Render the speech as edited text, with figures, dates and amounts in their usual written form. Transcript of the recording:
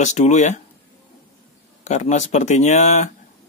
Dulu ya, karena sepertinya.